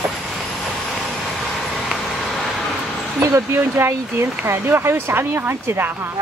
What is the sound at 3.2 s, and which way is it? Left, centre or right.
Speech, right.